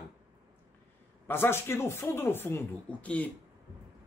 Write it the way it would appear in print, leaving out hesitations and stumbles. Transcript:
Mas acho que no fundo, no fundo, o que